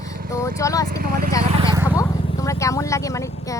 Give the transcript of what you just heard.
তো চলো আজকে তোমাদের জায়গাটা দেখাবো, তোমরা কেমন লাগে মানে।